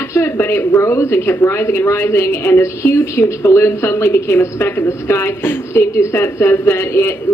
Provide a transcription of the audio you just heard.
It, but it rose and kept rising and rising, and this huge, huge balloon suddenly became a speck in the sky. Steve Doucette says that it